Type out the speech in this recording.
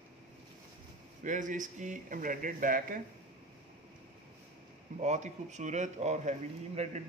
ये इसकी embroidered back है, बहुत ही खूबसूरत और हैवीली एम्ब्रॉयडर्ड।